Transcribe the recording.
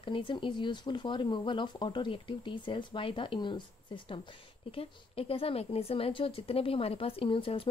Mechanism is useful for removal of auto reactive T cells by the immune system. ठीक है, एक ऐसा mechanism है जो जितने भी हमारे पास इम्यून सेल्स में।